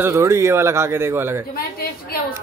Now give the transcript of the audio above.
तो थोड़ी ये वाला खा के देखो अलग है। जो मैंने टेस्ट किया।